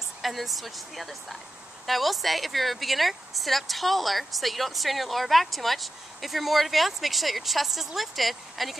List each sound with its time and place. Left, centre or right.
0.2 s speech: centre